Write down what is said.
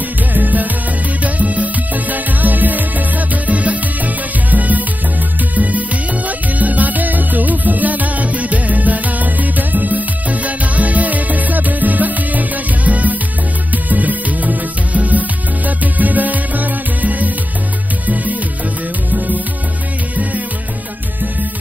(no speech)